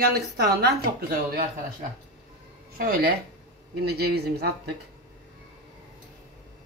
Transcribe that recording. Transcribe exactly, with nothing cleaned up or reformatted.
Yanık stağından çok güzel oluyor arkadaşlar. Şöyle yine cevizimizi attık.